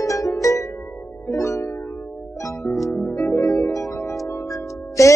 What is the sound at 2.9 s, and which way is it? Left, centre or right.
Music, left.